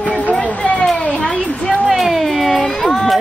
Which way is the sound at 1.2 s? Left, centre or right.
Centre.